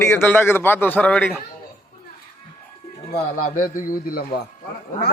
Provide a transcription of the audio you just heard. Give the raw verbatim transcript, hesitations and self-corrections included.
வெடிக்கிறதுல தான் இருக்குது, பார்த்து உசாரா வெடிங்க. ஏம்பா, எல்லாம் அப்படியே தூக்கி ஊத்திடலாம்பா.